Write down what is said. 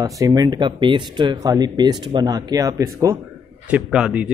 Cement का paste, खाली paste बना के आप इसको चिपका दीजिए।